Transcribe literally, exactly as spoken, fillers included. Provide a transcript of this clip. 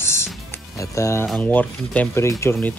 At uh, ang working temperature nito